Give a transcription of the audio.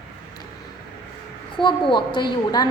ขั้วบวกจะอยู่ด้าน